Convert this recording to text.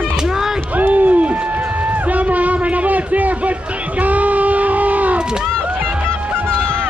Ooh! Samurai Armor, now let's hear it for Jacob! Go, Jacob, come on!